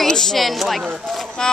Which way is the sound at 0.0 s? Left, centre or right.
Centre.